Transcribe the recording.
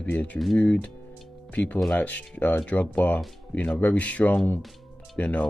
Giroud, people like Drogba, you know, very strong, you know,